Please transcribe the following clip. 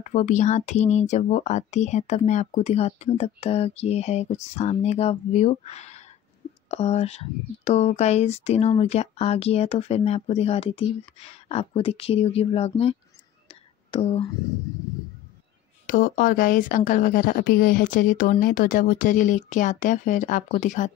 वो भी यहाँ थी नहीं, जब वो आती है तब मैं आपको दिखाती हूँ। तब तक ये है कुछ सामने का व्यू। और तो गाइस तीनों मुर्गियाँ आ गई है, तो फिर मैं आपको दिखा रही थी, आपको दिख ही रही होगी व्लॉग में। तो और गाइस अंकल वगैरह अभी गए हैं चरी तोड़ने, तो जब वो चरी लेके आते हैं फिर आपको दिखाते।